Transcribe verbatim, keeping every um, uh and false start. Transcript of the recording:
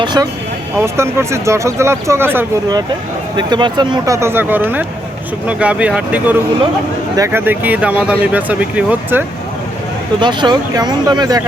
দর্শক, অবস্থান করছি যশোর জেলার চৌগাছার গরুহাটে। দেখতে পাচ্ছেন মোটা তাজাকরণের শুকনো গাভী হাড্ডি গরুগুলো দেখা দেখি দামাদামি বেচা বিক্রি হচ্ছে। তো দর্শক, কেমন দামে দেখা।